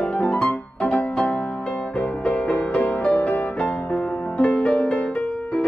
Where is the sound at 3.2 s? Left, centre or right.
Left.